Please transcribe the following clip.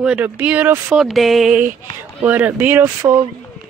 What a beautiful day. What a beautiful.